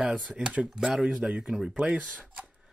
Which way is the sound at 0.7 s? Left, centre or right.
Centre.